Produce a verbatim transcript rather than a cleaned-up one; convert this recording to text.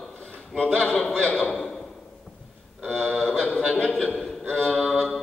Но даже в этом, э, в этой заметке э,